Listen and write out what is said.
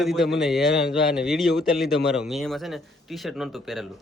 દીધો મને હેરાન જો, આને વિડીયો ઉતારી લીધો મારો. મેં એમાં છે ને ટી શર્ટ નહોતું પહેરેલું.